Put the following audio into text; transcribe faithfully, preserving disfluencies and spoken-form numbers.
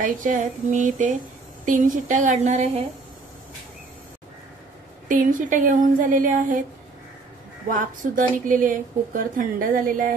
आहेत. मी इथे तीन शिट्ट्या काढणार आहे. तीन शिट्ट्या घेऊन झालेल्या आहेत. वाफ सुद्धा निघलेली आहे. कुकर थंड झालेला आहे.